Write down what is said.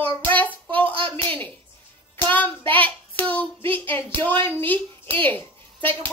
Rest for a minute. Come back to beat and join me in. Take a